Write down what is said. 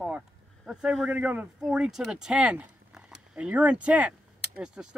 Let's say we're going to go to the 40 to the 10, and your intent is to start.